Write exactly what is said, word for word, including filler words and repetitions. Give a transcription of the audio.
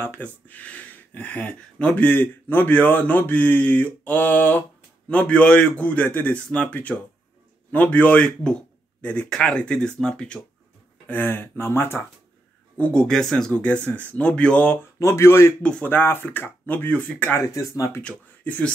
Person. Uh-huh. No be, no be all, no be all, no be all egu that take dey snap picture. No be all ekpo that they carry take dey snap picture. Eh, na matter. Who go get sense go get sense. No be all, no be all ekpo for that Africa. No be you fit carry take snap picture. If you